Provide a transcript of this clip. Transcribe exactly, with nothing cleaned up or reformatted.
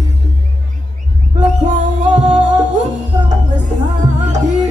Legowo putra wis dadi.